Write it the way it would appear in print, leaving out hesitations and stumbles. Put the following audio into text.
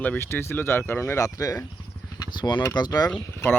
বৃষ্টি হয়েছিল, যার কারণে রাত্রে শোয়ানোর কাজটা করা।